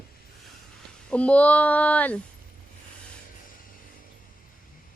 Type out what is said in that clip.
อุ้มบุญ